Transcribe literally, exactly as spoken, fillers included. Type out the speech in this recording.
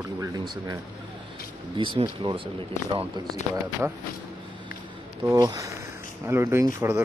की बिल्डिंग से मैं बीसवें फ्लोर से लेके ग्राउंड तक ज़ीरो आया था। तो I will be doing further.